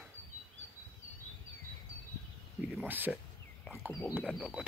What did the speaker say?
Vidimo se, ako Bog da, dogodine.